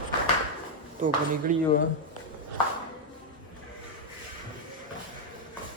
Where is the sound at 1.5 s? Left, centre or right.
Right.